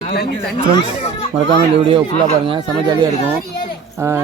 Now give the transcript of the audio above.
Friends, மறக்காமல் இந்த video ஃபுல்லாக பாருங்கள், செம்ம ஜாலியாக இருக்கும்.